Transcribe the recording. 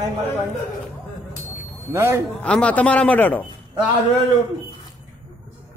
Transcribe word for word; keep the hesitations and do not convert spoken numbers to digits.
નહીં, આમાં તમારામાં અડાડો. આ જોયા જેવું.